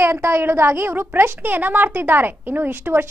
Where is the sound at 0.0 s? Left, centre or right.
Right.